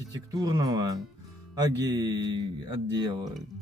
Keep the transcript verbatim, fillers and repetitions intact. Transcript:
Архитектурного аги отдела.